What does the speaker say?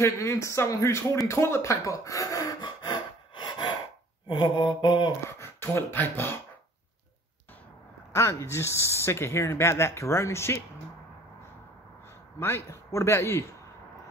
Turning into someone who's hoarding toilet paper. Oh, toilet paper. Aren't you just sick of hearing about that corona shit? Mate, what about you?